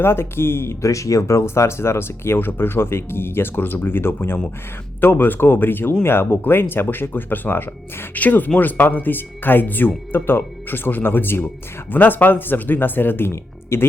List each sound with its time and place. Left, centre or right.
0.0 s speech: left